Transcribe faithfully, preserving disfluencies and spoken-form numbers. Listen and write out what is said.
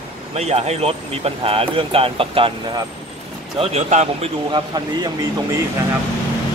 ไม่อยากให้รถมีปัญหาเรื่องการประกันนะครับ เดี๋ยวเดี๋ยวตามผมไปดูครับคันนี้ยังมีตรงนี้อีกนะครับ